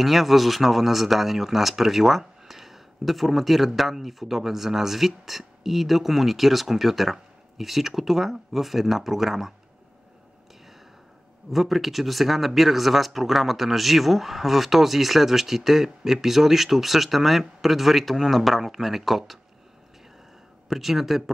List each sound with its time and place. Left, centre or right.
0.0 s speech: centre
11.5 s speech: centre
20.7 s speech: centre